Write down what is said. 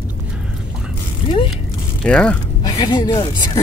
Really? Yeah. I didn't notice.